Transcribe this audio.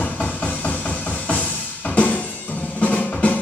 (no speech)